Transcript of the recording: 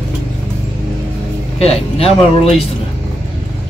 Okay, now I'm going to release the